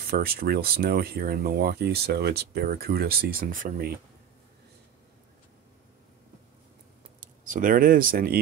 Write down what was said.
First real snow here in Milwaukee, so it's Bearracuda season for me. So there it is, an